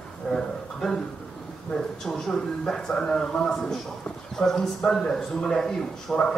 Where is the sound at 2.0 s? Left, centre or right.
Centre.